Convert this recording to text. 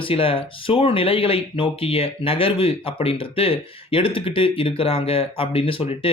சில சூழ்நிலைகளை நோக்கிய நகர்வு அப்படின்றது எடுத்துக்கிட்டு இருக்கிறாங்க அப்படின்னு சொல்லிட்டு.